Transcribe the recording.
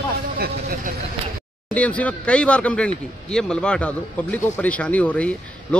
NDMC में कई बार complaint की ये मलबा हटा दो, पब्लिक को परेशानी हो रही है। लोग।